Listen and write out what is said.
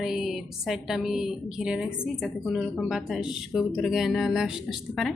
এই সাইডটা আমি ঘিরে রাখছি যাতে কোনো রকম বাতাস কবুতরের গায়ে না আসতে পারে।